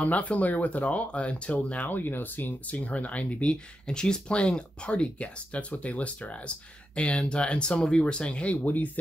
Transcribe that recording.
I'm not familiar with at all until now, you know, seeing her in the IMDb, and she's playing Party Guest. That's what they list her as. And some of you were saying, hey, what do you